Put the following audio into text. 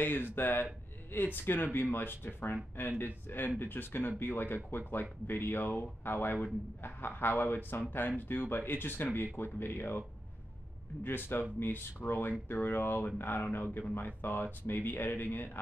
Is that it's gonna be much different, and it's just gonna be like a quick like video how I would sometimes do, but it's just gonna be a quick video just of me scrolling through it all and I don't know, giving my thoughts, maybe editing it.